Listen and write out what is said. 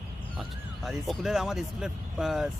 আচ্ছা। আর স্কুলের, আমার স্কুলের।